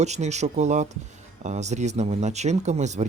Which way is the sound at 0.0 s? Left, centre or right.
Right.